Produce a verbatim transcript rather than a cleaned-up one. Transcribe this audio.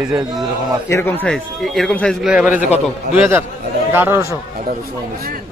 যেরকম আছে। এরকম সাইজ, এরকম সাইজগুলো এভারেজে কত? দুই হাজার, আঠারোশো, আঠারোশো, উনিশশো।